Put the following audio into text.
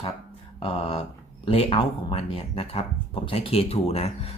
ครับ layout ของมันเนี่ยนะครับ ผมใช้ K2 นะ